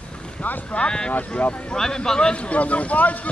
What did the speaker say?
Nice, Brad. Nice job. Driving back then. Well done, boys.